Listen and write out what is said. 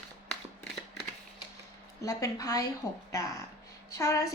และเป็นไพ่6ดาบ ชาวราศี